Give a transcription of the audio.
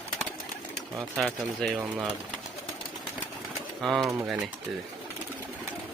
Ha, tərtəmiz heyvanlardır. Hamı qənətlidir.